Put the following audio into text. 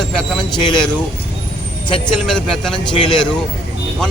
పెత్తనం చేయలేరు, చర్చిల మీద పెత్తనం చేయలేరు.